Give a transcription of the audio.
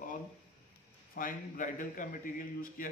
और fine bridal का material use किया।